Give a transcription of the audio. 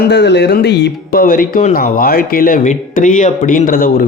பிறந்ததுலேருந்து இப்போ வரைக்கும் நான் வாழ்க்கையில் வெற்றி அப்படின்றத ஒரு